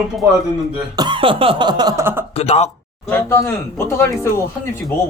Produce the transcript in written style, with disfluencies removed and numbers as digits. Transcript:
뽑아야 되는데. 끄덕. 자, 일단은 버터 갈릭 새우 한 입씩 먹어.